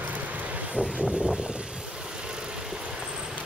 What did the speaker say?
(no speech)